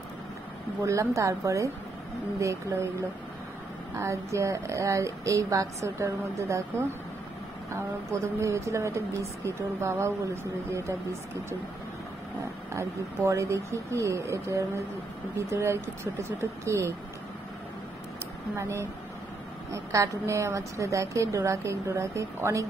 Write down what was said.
বললাম, তারপরে দেখলো এগুলো। আর এই বাক্সটার মধ্যে দেখো, আমরা প্রথম ভেবেছিলাম এটা বিস্কিট, ওর বাবাও বলেছিল যে এটা বিস্কিট আর কি। পরে দেখি কি এটার ভিতরে আর কি ছোট ছোট কেক, মানে কার্টুনে আমার ছেলে দেখে Dora cake, Dora cake অনেক।